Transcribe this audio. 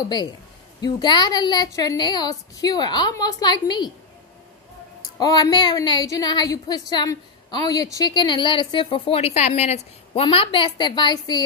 Bed. You gotta let your nails cure almost like meat or a marinade. You know how you put some on your chicken and let it sit for 45 minutes? Well, my best advice is